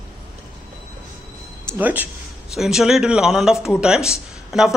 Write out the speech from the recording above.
Right. So initially it will on and off two times, and after